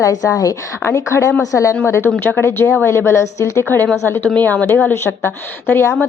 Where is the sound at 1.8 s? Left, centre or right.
Left.